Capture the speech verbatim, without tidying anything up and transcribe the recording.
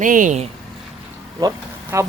นี่ รถคา